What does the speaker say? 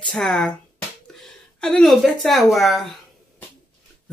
I don't know, better our.